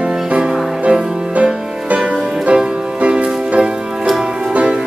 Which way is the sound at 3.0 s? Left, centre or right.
Right.